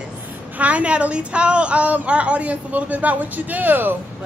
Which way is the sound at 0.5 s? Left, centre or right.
Centre.